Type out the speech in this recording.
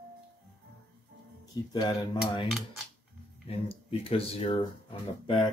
Keep that in mind. And because you're on the back